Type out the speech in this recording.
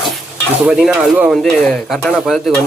இப்போ பார்த்தீங்கன்னா அல்வா வந்து கரெக்டான பதத்துக்கு.